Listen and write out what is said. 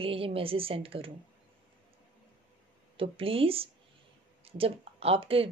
लिए ये message send करूं। तो प्लीज़ जब आपके।